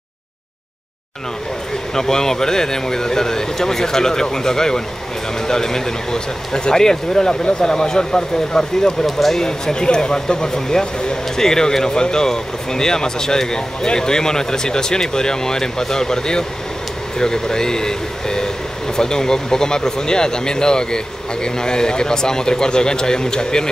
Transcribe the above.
No podemos perder, tenemos que tratar de dejar los 3 puntos acá y bueno, lamentablemente no pudo ser. Ariel, tuvieron la pelota la mayor parte del partido, pero por ahí sentí que le faltó profundidad. Sí, creo que nos faltó profundidad, más allá de que tuvimos nuestra situación y podríamos haber empatado el partido. Creo que por ahí nos faltó un poco más de profundidad, también dado a que una vez que pasábamos tres cuartos de cancha había muchas piernas.